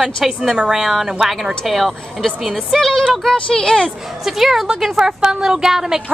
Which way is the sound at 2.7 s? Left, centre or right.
Centre.